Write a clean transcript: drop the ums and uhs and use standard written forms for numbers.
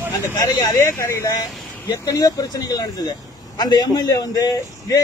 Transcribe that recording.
அந்த கரையை அதே கரையில எத்தனையோ பிரச்சனைகள் நடந்தது. அந்த எம்எல்ஏ வந்து இதே.